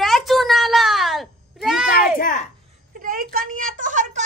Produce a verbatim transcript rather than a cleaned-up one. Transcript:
रे चुनालाल रे रे कनिया तोहर।